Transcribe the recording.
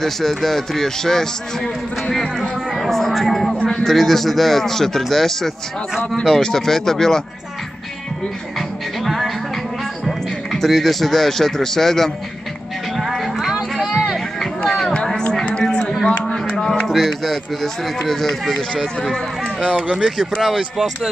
39-36, 39-40, ovo je štafeta bila, 39-47, 39-53, 39-54. Evo ga Miki pravo iz.